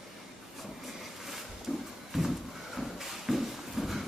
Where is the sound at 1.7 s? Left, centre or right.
Centre.